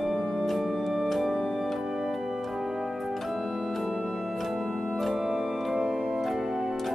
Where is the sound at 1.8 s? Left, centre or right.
Centre.